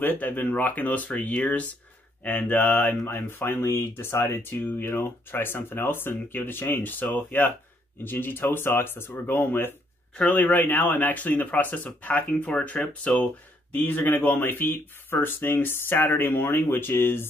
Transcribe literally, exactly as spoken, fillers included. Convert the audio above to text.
Bit. I've been rocking those for years, and uh, I'm, I'm finally decided to, you know, try something else and give it a change. So yeah, Injinji toe socks, that's what we're going with. Currently right now, I'm actually in the process of packing for a trip. So these are gonna go on my feet first thing Saturday morning, which is